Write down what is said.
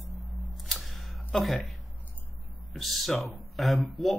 Okay, so what